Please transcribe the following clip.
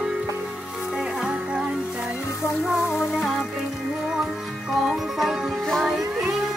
แต่อาการใจของเฮาน่าเป็นห่วงกองไฟที่เคยพิง